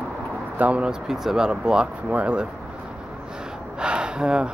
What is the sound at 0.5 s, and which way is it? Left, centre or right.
Speech, right.